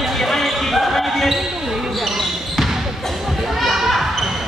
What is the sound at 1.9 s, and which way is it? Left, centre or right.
Basketball bounce, centre.